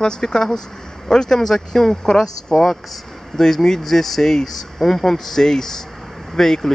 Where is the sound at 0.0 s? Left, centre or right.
Centre.